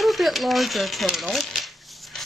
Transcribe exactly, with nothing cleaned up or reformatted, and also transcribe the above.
Little bit larger turtle.